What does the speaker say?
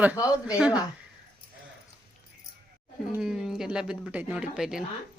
ಎಲ್ಲ ಬಿದ್ದ್ಬಿಟ್ಟೈತೆ ನೋಡ್ರಿಪ್ಪ ಇಲ್ಲಿ.